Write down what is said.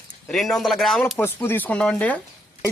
200 గ్రాముల పసుపు తీసుకుంటామండి.